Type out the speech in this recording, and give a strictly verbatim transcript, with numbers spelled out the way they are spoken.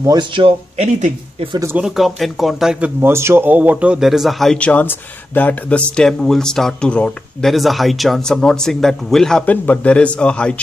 Moisture, anything. If it is going to come in contact with moisture or water, there is a high chance that the stem will start to rot. There is a high chance. I'm not saying that will happen, but there is a high